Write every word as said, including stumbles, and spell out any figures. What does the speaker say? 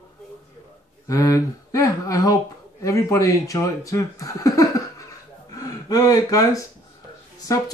And yeah, I hope everybody enjoyed it too. Alright guys, sub.